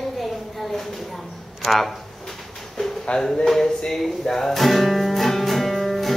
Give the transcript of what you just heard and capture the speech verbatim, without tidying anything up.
เพลงทะเลสีดำ ครับ ทะเลสีดำ